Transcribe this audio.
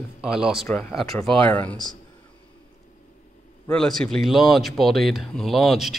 Aylostera atrovirens. Relatively large-bodied and large